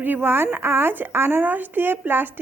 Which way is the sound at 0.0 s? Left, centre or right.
Right.